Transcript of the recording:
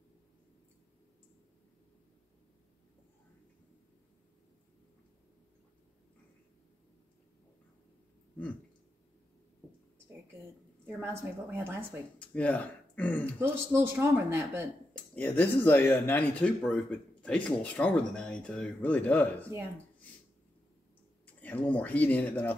It's very good. It reminds me of what we had last week. Yeah. A little stronger than that, but... Yeah, this is a 92 proof, but it tastes a little stronger than 92. It really does. Yeah. It had a little more heat in it than I